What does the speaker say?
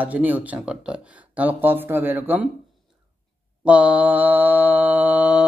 নিয়ে উচ্চারণ করতে হয়। তাহলে কফটা হবে এরকম।